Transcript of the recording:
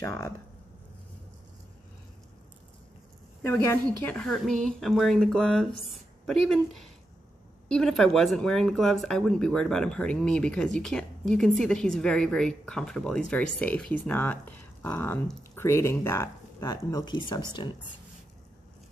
Job. Now again, he can't hurt me. I'm wearing the gloves, but even if I wasn't wearing the gloves, I wouldn't be worried about him hurting me because you can see that he's very, very comfortable. He's very safe. He's not creating that milky substance.